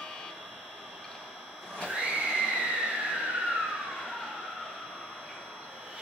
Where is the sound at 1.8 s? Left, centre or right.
Right.